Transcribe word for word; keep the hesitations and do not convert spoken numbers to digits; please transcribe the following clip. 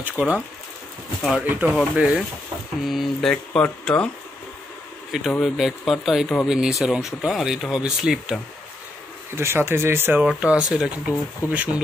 করা। আর এটা হবে ব্যাক পার্টটা, এটা হবে ব্যাক পার্টটা, এটা হবে নিচের অংশটা, আর এটা হবে স্লিভটা। এটার সাথে যে সালোয়ারটা আছে এটা কিন্তু খুবই সুন্দর।